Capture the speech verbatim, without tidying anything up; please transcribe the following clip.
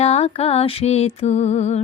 আকাশে তোর।